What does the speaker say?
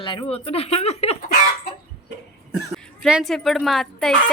పోతున్నాడు. ఫ్రెండ్స్, ఇప్పుడు మా అత్త అయితే.